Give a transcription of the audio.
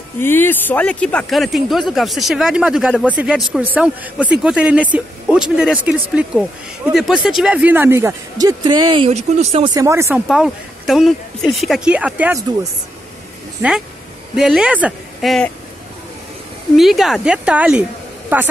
Isso, olha que bacana, tem dois lugares. Você chegar de madrugada, você vier de excursão, você encontra ele nesse último endereço que ele explicou. E depois, se você estiver vindo, amiga, de trem ou de condução, você mora em São Paulo, então não, ele fica aqui até as 2, né? Beleza? É, miga, detalhe, passa.